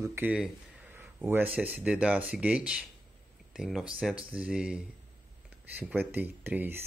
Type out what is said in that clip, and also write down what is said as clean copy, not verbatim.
Do que o SSD da Seagate, tem 953.